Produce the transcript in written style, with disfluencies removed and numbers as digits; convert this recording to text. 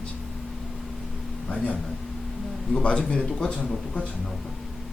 많이 안 나요. 네. 이거 맞은편에 똑같이 안 나오고 똑같이 안 나올까?